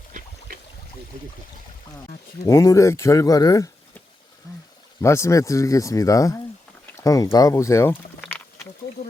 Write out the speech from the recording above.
오늘의 결과를 말씀해 드리겠습니다. 형 나와보세요.